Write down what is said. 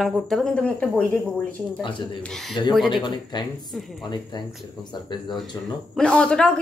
করতে হবে, কিন্তু আমি একটা বই দেখবো বলেছি কিন্তু। আচ্ছা দেখবো। যাই হোক, অনেক অনেক thanks, অনেক thanks এরকম সারপ্রাইজ দেওয়ার জন্য। মানে অতটাও।